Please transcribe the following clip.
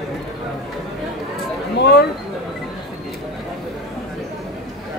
More.